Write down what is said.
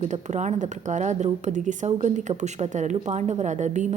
ಪುರಾಣದ ಪ್ರಕಾರ ದ್ರೌಪದಿಗೆ ಸೌಗಂಧಿಕ ಪುಷ್ಪ ತರಲು ಪಾಂಡವರಾದ ಭೀಮ.